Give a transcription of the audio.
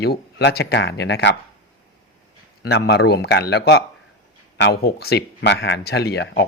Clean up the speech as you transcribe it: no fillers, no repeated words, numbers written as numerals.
ยุราชการเนี่ยนะครับ นำมารวมกันแล้วก็ เอา 60 มาหารเฉลี่ยออก